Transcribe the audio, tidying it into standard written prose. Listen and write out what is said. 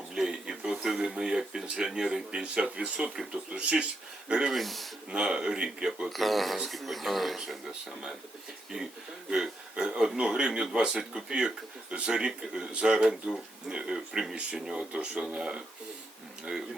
Рублей, і платили ми як пенсіонери 50%, тобто 6 гривень на рік я платив внески, понімаєш, те саме. І 1 гривню 20 копійок за рік за оренду приміщення, ото що на.